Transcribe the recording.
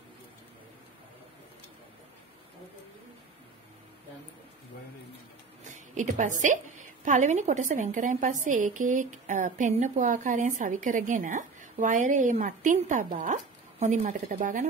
ඊට පස්සේ පළවෙනි කොටස වෙන් කරායින් පස්සේ ඒකේ පෙන්නපු ආකාරයෙන් සවි කරගෙන වයරේ ඒ මතින් තබා හොඳින් මතක තබා ගන්න.